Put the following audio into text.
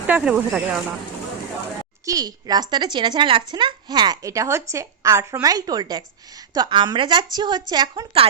এখানে বসে থাকে না। কি রাস্তাটা চেনা চেনা লাগছে না? হ্যাঁ, এটা হচ্ছে 18 mile toll tax. তো আমরা যাচ্ছি হচ্ছে এখন।